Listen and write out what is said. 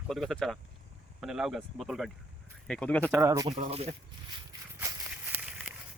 কদু গাছের চারা, মানে লাউ গাছ, বোতল গাছ, এই কদু গাছের চারা রোপণ করা হবে।